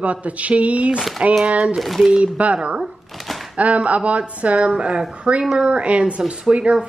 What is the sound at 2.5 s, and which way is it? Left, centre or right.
Speech, right.